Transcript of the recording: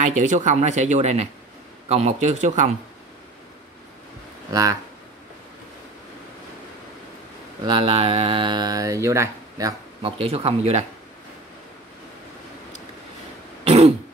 Hai chữ số 0 nó sẽ vô đây nè, còn một chữ số 0 là vô đây, được không? Một chữ số 0 vô đây.